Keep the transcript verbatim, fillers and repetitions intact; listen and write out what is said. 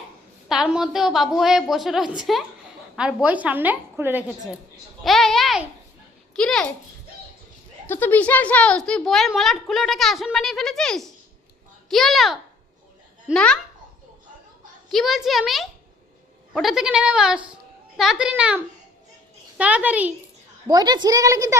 তার মধ্যে ও বাবু হয়ে বসে রয়েছে আর বই সামনে খুলে রেখেছে। এই এই কি রে, তোর তো বিশাল সাহস, তুই বইয়ের মলাট খুলে ওটাকে আসন বানিয়ে ফেলেছিস। কি হলো? নাম কি বলছি আমি? ওটা থেকে নেমে বস, তাড়াতাড়ি নাম, তাড়াতাড়ি। বইটা ছিঁড়ে গেলে কিন্তু।